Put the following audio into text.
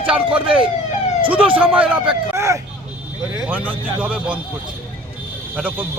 বিচার করবে, শুধু সময়ের অপেক্ষা। অনৈতিকভাবে বন্ধ করছে, এটা খুব।